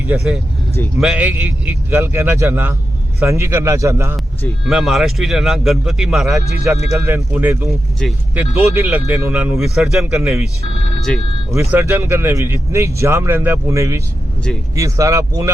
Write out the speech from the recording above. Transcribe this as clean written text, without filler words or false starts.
जैसे मैं एक गल कहना चाहना, सांझी करना चाहना। मैं महाराष्ट्र ਵਿੱਚ ਰਹਿਣਾ। ਗਣਪਤੀ ਮਹਾਰਾਜ ਜੀ ਜਦ ਨਿਕਲਦੇ ਨੇ ਪੁਣੇ ਤੋਂ ਤੇ 2 ਦਿਨ ਲੱਗਦੇ ਨੇ ਉਹਨਾਂ ਨੂੰ ਵਿਸਰਜਨ ਕਰਨੇ ਵਿੱਚ। ਵਿਸਰਜਨ ਕਰਨੇ ਵਿੱਚ ਇਤਨੀ ਜਾਮ ਰਹਿੰਦਾ ਪੁਣੇ ਵਿੱਚ ਕਿ ਸਾਰਾ ਪੂਨਾ।